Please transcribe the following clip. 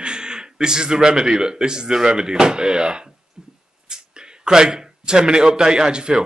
This is the remedy that they are. Craig, 10-minute update, how do you feel?